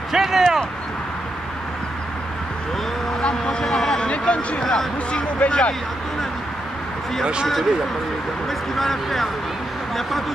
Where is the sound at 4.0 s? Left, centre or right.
Left.